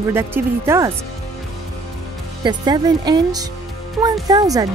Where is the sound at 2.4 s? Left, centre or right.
Centre.